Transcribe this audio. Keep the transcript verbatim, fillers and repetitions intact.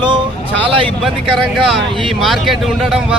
చాలా ఇబ్బందికరంగా ఈ మార్కెట్ ఉండడం వల్ల.